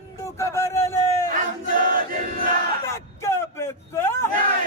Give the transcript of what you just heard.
ಕಬರಲೆ ಬೇಕೇ ಬೇಕು.